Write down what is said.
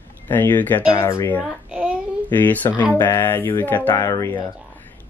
And you get If it's diarrhea. rotten, You eat something I will bad, you will get throw it on diarrhea. the dog.